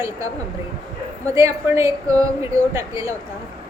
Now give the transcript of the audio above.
अलका भांबरे. मध्ये आपण एक व्हिडिओ टाकलेला होता.